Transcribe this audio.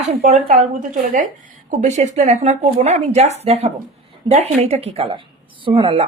আসেন পরের কালারগুলোতে চলে যাই। খুব বেশি এক্সপ্লেন এখন আর করবো না, আমি জাস্ট দেখাবো। দেখেন এইটা কি কালার, সুবহানাল্লাহ।